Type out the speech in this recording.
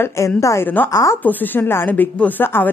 എന്തായിരുന്നോ ആ പൊസിഷനിലാണ് big boss.